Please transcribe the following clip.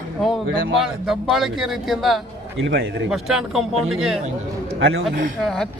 ದಬ್ಬಾಳಿಕೆ ರೀತಿಯಿಂದ bus stand ಕಾಂಪೌಂಡಿಗೆ ಹತ್ಯೆ.